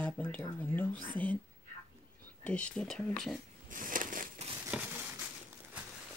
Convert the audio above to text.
Lavender, a new scent dish detergent.